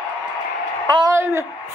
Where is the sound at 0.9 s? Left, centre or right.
Right.